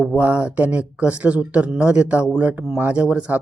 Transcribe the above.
वा त्याने कसलंच उत्तर न देता उलट माझ्यावरच हात.